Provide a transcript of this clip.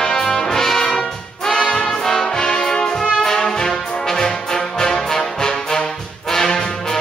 (no speech)